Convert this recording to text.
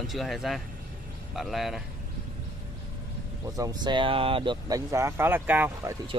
Chưa hề ra. Bản lề này. Một dòng xe được đánh giá khá là cao tại thị trường.